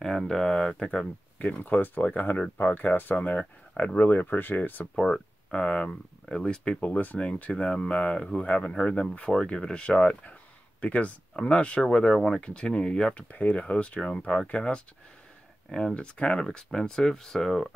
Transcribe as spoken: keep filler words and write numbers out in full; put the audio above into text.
And uh, I think I'm getting close to like a hundred podcasts on there. I'd really appreciate support, um, at least people listening to them uh, who haven't heard them before, give it a shot. Because I'm not sure whether I want to continue. You have to pay to host your own podcast, and it's kind of expensive, so